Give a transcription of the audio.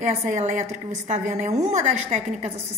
Essa eletro que você está vendo é uma das técnicas associadas.